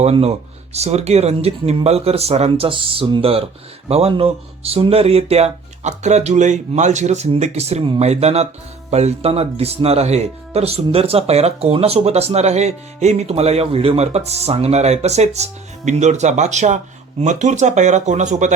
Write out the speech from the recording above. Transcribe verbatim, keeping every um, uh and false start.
भावांनो, स्वर्गीय रणजित निंबाळकर सरांचा सुंदर. भावांनो, सुंदर येत्या अकरा जुलै माळशिरस हिंदकेसरी मैदानात पळताना दिसणार आहे. तर सुंदरचा पैरा कोणासोबत असणार आहे हे मी तुम्हाला या व्हिडिओमार्फत सांगणार आहे. तसेच बिंदोडचा बादशाह मथुरचा पैरा कोणासोबत?